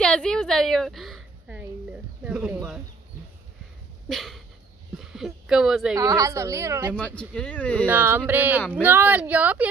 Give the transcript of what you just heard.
Así usted dijo. Ay, no, no, hombre. ¿Cómo se vio eso? No, hombre, no, yo pienso.